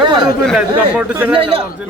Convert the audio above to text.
ഇല്ല.